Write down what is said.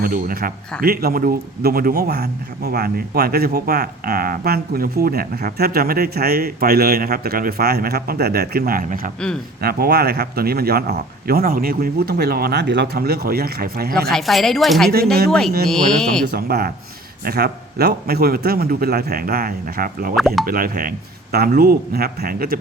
มาดูนะครับ ค่ะ นี่เรามาดูเมื่อวานนะครับเมื่อวานนี้เมื่อวานก็จะพบว่าบ้านคุณชมพู่เนี่ยนะครับแทบจะไม่ได้ใช้ไฟเลยนะครับจากการไฟฟ้าเห็นไหมครับตั้งแต่แดดขึ้นมาเห็นไหมครับ อืม นะเพราะว่าอะไรครับตอนนี้มันย้อนออกย้อนออกเนี่ยคุณชมพู่ต้องไปรอนะ เดี๋ยวเราทำเรื่องขออนุญาตขายไฟให้นะ เราขายไฟได้ด้วย ตรงนี้ ขายคืนได้ด้วย เงินหน่วยละ นี่ 2.2 บาทนะครับแล้วไมโครอินเวอร์เตอร์มันดูเป็นลายแผงได้นะครับ เราก็จะเห็นเป็นลายแผงตามรูปนะครับ แผงก็จะ